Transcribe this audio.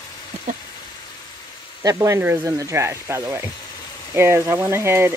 That blender is in the trash, by the way. Is I went ahead